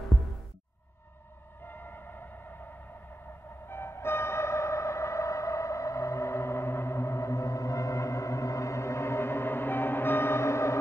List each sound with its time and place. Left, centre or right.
1.7 s music: left
3.6 s music: left